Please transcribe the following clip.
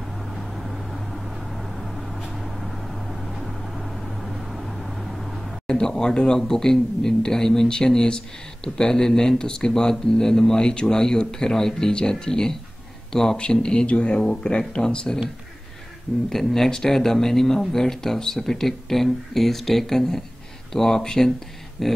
The order of booking dimension is, तो पहले length, उसके बाद लंबाई, चौड़ाई और फिर हाइट ली जाती है। तो ऑप्शन ए जो है वो करेक्ट आंसर है। नेक्स्ट है the minimum width of septic tank is taken है, तो ऑप्शन।